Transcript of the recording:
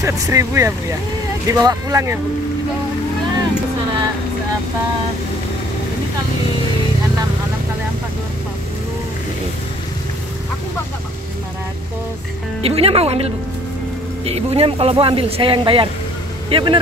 100.000 ya Bu ya. Dibawa pulang ya Bu. Dibawa pulang. Apa? Ini kali 6, 6 kali 4 240. Aku enggak, Bang. 500. Ibunya mau ambil Bu? Ibunya kalau mau ambil, saya yang bayar. Ya benar.